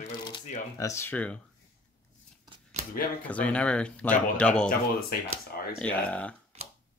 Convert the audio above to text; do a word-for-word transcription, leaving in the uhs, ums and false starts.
We'll see them. That's true. We haven't Because we never like doubled, doubled. Double the same S Rs. Yeah.